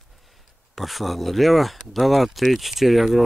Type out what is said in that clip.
Пошла налево, дала 3-4 огромных.